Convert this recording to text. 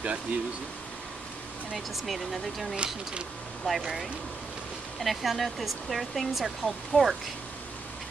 Got music. And I just made another donation to the library. And I found out those clear things are called pork.